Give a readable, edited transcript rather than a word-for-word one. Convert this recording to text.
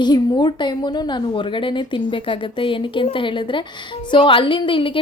ಈ ಮೂರು ಟೈಮೂ ನಾನು ಹೊರಗಡೆನೇ ತಿನ್ನಬೇಕಾಗತ್ತೆ. ಏನಕ್ಕೆ ಅಂತ ಹೇಳಿದ್ರೆ, ಸೊ ಅಲ್ಲಿಂದ ಇಲ್ಲಿಗೆ.